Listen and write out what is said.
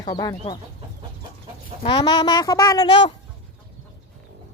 เข้าบ้านพ่อ มามามาเข้าบ้านเร็วๆ